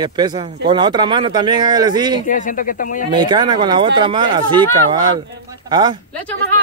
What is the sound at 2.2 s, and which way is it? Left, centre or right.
Speech, left.